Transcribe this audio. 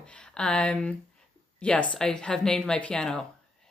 Yes, I have named my piano.